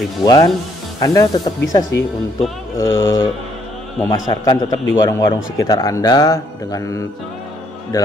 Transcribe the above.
Ribuan, Anda tetap bisa sih untuk memasarkan tetap di warung-warung sekitar Anda dengan.